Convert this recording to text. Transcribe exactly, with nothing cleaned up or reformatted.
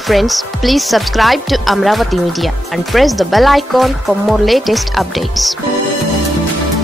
Friends, please subscribe to Amravati Media and press the bell icon for more latest updates.